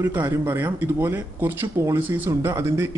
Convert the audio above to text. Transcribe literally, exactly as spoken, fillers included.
ഒരു കാര്യം പറയാം, ഇതുപോലെ കുറച്ച് പോളിസീസ് ഉണ്ട്. അതിന്റെ.